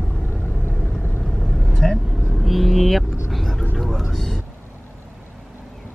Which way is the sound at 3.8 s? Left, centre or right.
Centre.